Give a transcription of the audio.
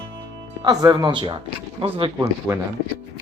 A z zewnątrz jak? No zwykłym płynem.